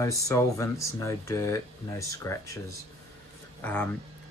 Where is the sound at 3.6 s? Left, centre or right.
Centre.